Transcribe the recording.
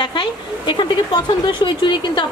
দেখাই, এখান থেকে পছন্দসই চুড়ি কিন্তু।